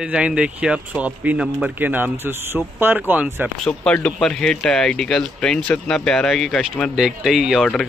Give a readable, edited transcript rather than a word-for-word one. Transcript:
Design देखिए आप, स्वॉपी number के नाम से super concept, super duper hit है आर्टिकल। प्रिंट्स इतना प्यारा है कि कस्टमर देखते ही ऑर्डर।